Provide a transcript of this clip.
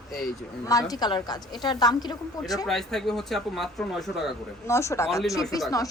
এই যে multi colour কাজ। এটার দাম কিরকম পড়ছে? এটার প্রাইস থাকবে হচ্ছে আপু মাত্র 900 টাকা করে। 900 টাকা, 3 পিস।